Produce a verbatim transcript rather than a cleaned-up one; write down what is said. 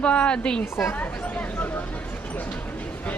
Диньку.